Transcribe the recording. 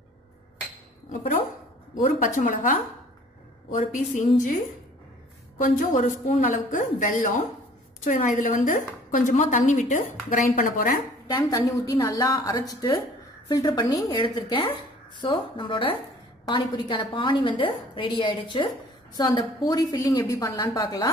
அப்புறம் ஒரு பச்சை மிளகா, ஒரு பீஸ் இஞ்சி, கொஞ்சம் ஒரு ஸ்பூன் அளவுக்கு வெல்லம். ஸோ நான் இதில் வந்து கொஞ்சமாக தண்ணி விட்டு கிரைண்ட் பண்ண போகிறேன். டைம் தண்ணி ஊற்றி நல்லா அரைச்சிட்டு ஃபில்டர் பண்ணி எடுத்திருக்கேன். ஸோ நம்மளோட பானிபூரிக்கான பானி வந்து ரெடி ஆயிடுச்சு. ஸோ அந்த பூரி ஃபில்லிங் எப்படி பண்ணலான்னு பார்க்கலாம்.